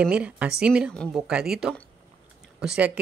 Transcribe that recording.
Mira, así, mira, un bocadito. O sea que